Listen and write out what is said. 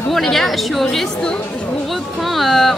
Bon les gars, je suis au resto, je vous reprends.